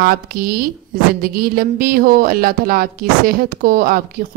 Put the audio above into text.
आपकी ज़िंदगी लंबी हो, अल्लाह ताला आपकी सेहत को, आपकी।